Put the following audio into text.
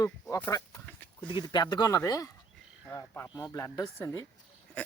ఒక కొద్దిగా ఇది పెద్దగా ఉన్నది. పాపం బ్లడ్ వస్తుంది.